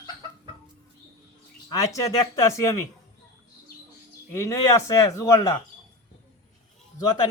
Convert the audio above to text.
আচ্ছা, দেখতে আসি আমি। এই নই আছে জুগালটা। জোতা।